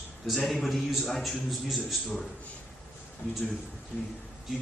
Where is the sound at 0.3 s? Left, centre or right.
Centre.